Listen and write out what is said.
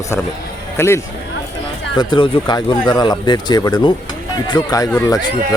అవసరమే. ఖలీల్, ప్రతిరోజు కాయగూరల ధరలు అప్డేట్ చేయబడును. ఇట్లు కాయగూరల లక్ష్మీ.